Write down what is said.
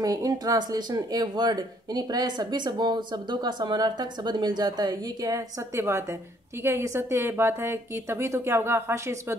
में in translation a word यानी प्राय सभी शब्दों का समानार्थक शब्द मिल जाता है। ये क्या है, सत्य बात है, ठीक है, ये सत्य बात है कि तभी तो क्या होगा, हास्यास्पद।